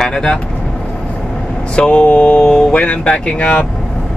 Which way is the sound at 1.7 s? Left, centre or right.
Left.